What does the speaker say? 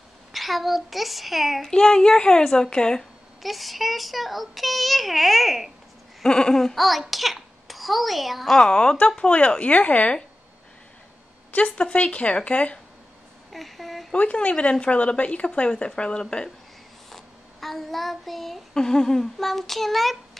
How about this hair? Yeah, your hair is okay. This hair's so okay, it hurts. Oh, I can't pull it off. Oh, don't pull out your hair. Just the fake hair, okay? Uh-huh. But we can leave it in for a little bit. You can play with it for a little bit. I love it. Mom, can I